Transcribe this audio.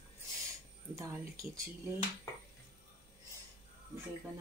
दाल के चीले, बैगन।